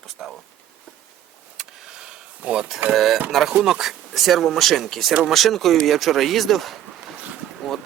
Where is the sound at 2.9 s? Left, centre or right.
Centre.